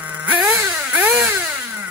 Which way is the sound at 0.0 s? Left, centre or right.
Right.